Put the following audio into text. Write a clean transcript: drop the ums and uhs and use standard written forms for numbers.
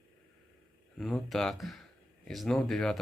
Ну так. І знов дев'ята.